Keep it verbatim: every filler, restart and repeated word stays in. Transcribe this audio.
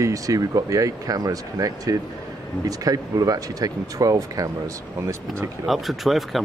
You see we've got the eight cameras connected. It's capable of actually taking twelve cameras on this particular Up to twelve cameras.